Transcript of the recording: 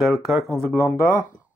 Delka, jak on wygląda.